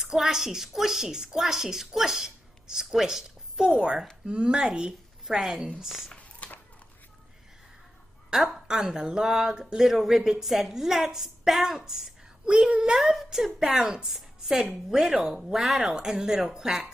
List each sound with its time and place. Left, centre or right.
0.0 s a woman's voice: centre
6.4 s a sound: left
8.5 s speech: centre
12.4 s speech: right
12.9 s speech: centre